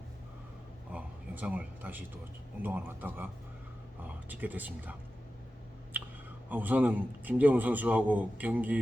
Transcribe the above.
영상을 다시 또 운동하러 갔다가 찍게 됐습니다. 우선은 김재훈 선수하고 경기.